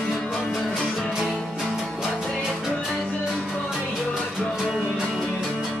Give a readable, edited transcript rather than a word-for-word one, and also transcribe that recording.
What a present for your going with.